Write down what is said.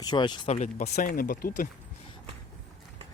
Відпочиваючі ставлять басейни, батути.